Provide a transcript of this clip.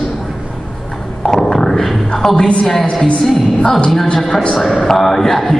Corporation. Oh, BCISBC. Oh, do you know Jeff Chrysler? Yeah, he